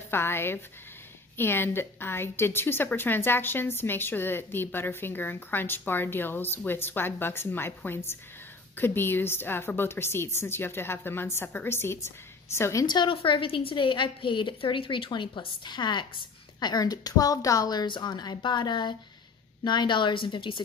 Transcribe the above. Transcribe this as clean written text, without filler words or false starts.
5. And I did two separate transactions to make sure that the Butterfinger and Crunch bar deals with Swagbucks and MyPoints could be used for both receipts, since you have to have them on separate receipts. So in total for everything today, I paid $33.20 plus tax. I earned $12 on Ibotta, $9.56.